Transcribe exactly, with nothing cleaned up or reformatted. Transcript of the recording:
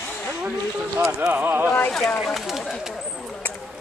Da, da, va, va.